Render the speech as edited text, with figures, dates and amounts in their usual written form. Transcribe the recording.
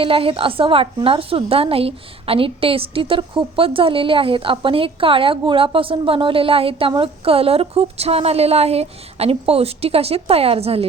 आहेत असं वाटणार सुद्धा नाही आणि टेस्टी तर खूपच झालेले आहेत. आपण हे काळ्या गुळापासून बनवलेले आहे, त्यामुळे कलर खूप छान आलेला आहे आणि पौष्टिक असे तयार झाले.